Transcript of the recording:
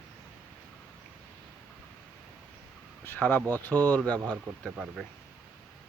সারা বছর ব্যবহার করতে পারবে।